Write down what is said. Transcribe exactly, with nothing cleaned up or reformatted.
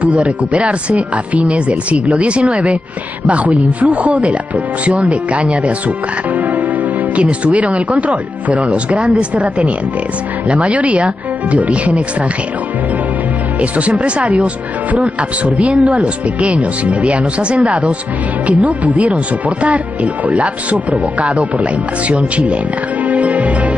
Pudo recuperarse a fines del siglo diecinueve bajo el influjo de la producción de caña de azúcar. Quienes tuvieron el control fueron los grandes terratenientes, la mayoría de origen extranjero. Estos empresarios fueron absorbiendo a los pequeños y medianos hacendados que no pudieron soportar el colapso provocado por la invasión chilena.